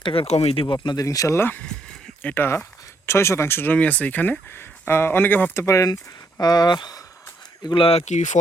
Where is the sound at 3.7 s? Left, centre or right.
Left.